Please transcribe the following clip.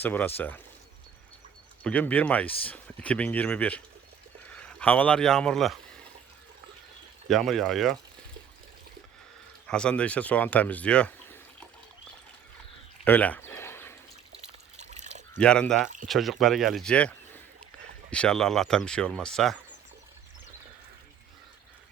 Burası. Bugün 1 Mayıs 2021. Havalar yağmurlu. Yağmur yağıyor. Hasan da işte soğan temizliyor. Öyle. Yarın da çocukları gelecek. İnşallah Allah'tan bir şey olmazsa.